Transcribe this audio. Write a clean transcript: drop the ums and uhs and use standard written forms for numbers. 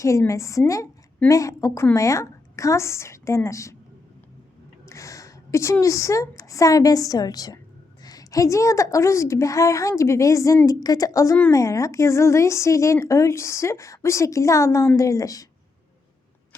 Kelimesini meh okumaya kasr denir. Üçüncüsü serbest ölçü. Hece ya da aruz gibi herhangi bir veznin dikkate alınmayarak yazıldığı şiirlerin ölçüsü bu şekilde adlandırılır.